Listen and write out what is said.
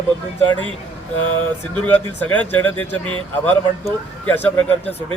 बंधूंचा आणि सिंधुदुर्गातील सगळ्याच जनतेचे मी आभार मानतो की अशा प्रकारच्या शुभेच्छा.